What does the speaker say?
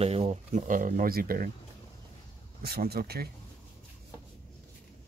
Or noisy bearing. This one's okay.